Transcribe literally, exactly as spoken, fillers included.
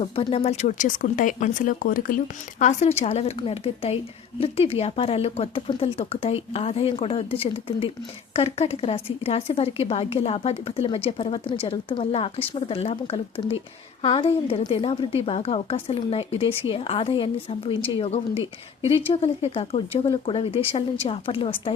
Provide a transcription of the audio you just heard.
పరిణామాలు చోటు చేసుకుంటాయి. మనసులో కోరికలు, ఆశలు చాలా వరకు నెరవేరుతాయి. వృత్తి వ్యాపారాలు కొత్త పుంతలు తొక్కుతాయి. ఆదాయం కూడా వృద్ధి చెందుతుంది. కర్కాటక రాశి రాశి వారికి భాగ్య లాభాధిపతుల మధ్య పరివర్తన జరుగుతూ వల్ల ఆకస్మిక ధనలాభం కలుగుతుంది. ఆదాయం దినదినాభివృద్ధి బాగా అవకాశాలు ఉన్నాయి. విదేశీ ఆదాయాన్ని సంభవించే యోగం ఉంది. నిరుద్యోగులకే కాక ఉద్యోగులకు కూడా విదేశాల నుంచి ఆఫర్లు వస్తాయి.